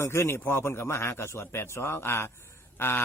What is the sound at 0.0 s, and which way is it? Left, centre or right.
A man's voice, left.